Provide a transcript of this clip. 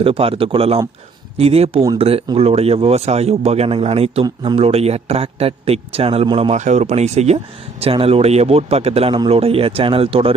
பார்த்து கொள்ளலாம். இதே போன்று உங்களுடைய விவசாய உபகரணங்கள் அனைத்தும் நம்மளுடைய tractor tech channel மூலமாக விற்பனை செய்ய சேனலுடைய போர்ட் பக்கத்தில் நம்மளுடைய சேனல் தொடர்.